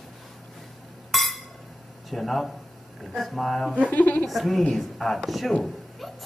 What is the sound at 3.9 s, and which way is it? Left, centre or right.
Speech, left.